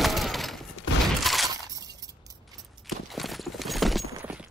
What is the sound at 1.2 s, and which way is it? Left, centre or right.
Shatter, centre.